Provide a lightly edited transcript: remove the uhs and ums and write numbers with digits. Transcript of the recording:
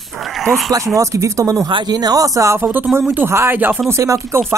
Então os platinosos que vivem tomando raid aí, né? Nossa, Alpha, eu tô tomando muito raid, Alpha, não sei mais o que que eu faço.